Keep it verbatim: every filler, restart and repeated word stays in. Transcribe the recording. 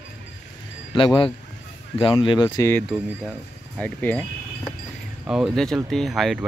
लगभग ground level से दो मीटर हाइट पे है। और इधर चलते हाइट।